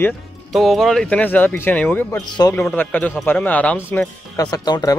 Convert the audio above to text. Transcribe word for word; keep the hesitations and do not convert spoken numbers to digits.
है। तो ओवरऑल इतने से ज़्यादा पीछे नहीं होगी, बट सौ किलोमीटर तक का जो सफ़र है मैं आराम से इसमें कर सकता हूँ ट्रैवल।